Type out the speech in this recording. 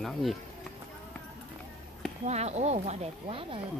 Náo nhiệt. Hoa, ô, hoa đẹp quá rồi.